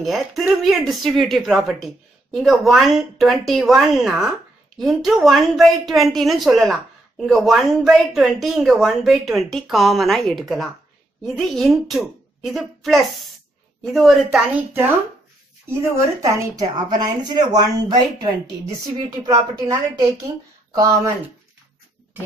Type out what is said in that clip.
திரும்பியும் distributive property. இங்க 121னா into 1/20ன்னு சொல்லலாம். இங்க 1/20, இங்க 1/20 காமனா எடுக்கலாம். இது இன்டு, இது பிளஸ், இது ஒரு தனி டேர்ம், இது ஒரு தனி டேர்ம். அப்ப நான் என்ன செய்யறேன்? 1/20 டிஸ்ட்ரிபியூட்டிவ் ப்ராப்பர்ட்டினால டேக்கிங் காமன்.